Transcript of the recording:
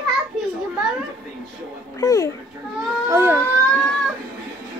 Happy, you remember? Hey. Oh yeah.